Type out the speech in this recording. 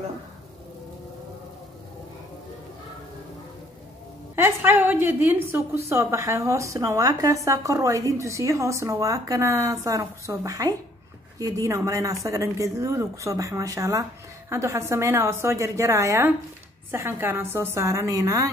Asxaabi, ujeediin suu kusoo baxay. Hoosna waa kaasa, kor waa idiin tusiye, hoosna waa kana, saana kusoo baxay. Jeediina umaleyna asaga dhan gaduud uu kusoo baxay, maasha Allah. Hadda waxaan sameynaa, waa soo jarjarayaa, saxankaanaan soo saaranaynaa.